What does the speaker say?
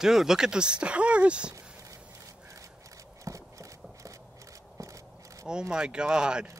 Dude, look at the stars! Oh my god.